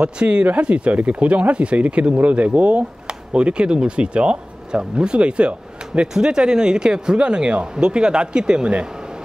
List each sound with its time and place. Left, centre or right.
0.0 s speech: right
2.8 s speech: right
6.2 s speech: right